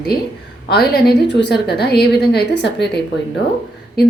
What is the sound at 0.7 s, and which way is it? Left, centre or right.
A woman's voice, left.